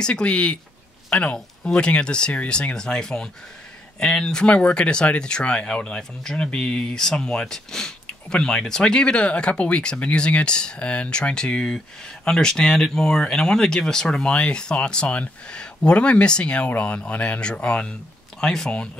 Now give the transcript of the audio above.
Basically, I know, looking at this here, you're saying it's an iPhone. And for my work, I decided to try out an iPhone. I'm trying to be somewhat open-minded. So I gave it a couple weeks. I've been using it and trying to understand it more. And I wanted to give a sort of my thoughts on what am I missing out on Android, on iPhone.